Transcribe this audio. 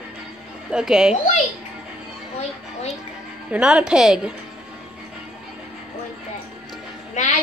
Okay. Oink! Oink, oink. You're not a pig. Oink that.